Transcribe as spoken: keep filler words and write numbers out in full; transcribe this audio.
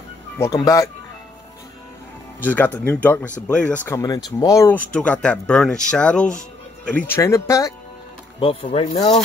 Welcome back. Just got the new Darkness Ablaze that's coming in tomorrow. Still got that Burning Shadows Elite Trainer Pack. But for right now,